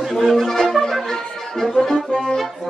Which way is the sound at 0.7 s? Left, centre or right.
Centre.